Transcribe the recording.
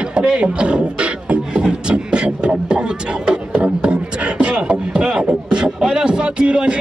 Ei. Olha só que ironia.